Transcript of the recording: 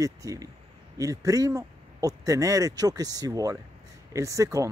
Obiettivi. Il primo, ottenere ciò che si vuole, e il secondo,